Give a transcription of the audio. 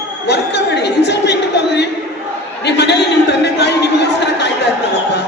ವರ್ಕಬೇಡಿ, ಇನ್ ಸ್ವಲ್ಪ ಹಿಂದಕ್ಕೆ ಹೋಗ್ರಿ. ನಿಮ್ಮ ಮನೇಲಿ ನಿಮ್ಮ ತಂದೆ ತಾಯಿ ನಿಮಗೋಸ್ಕರ ಕಾಯ್ತಾ ಇರ್ತಾರಪ್ಪ.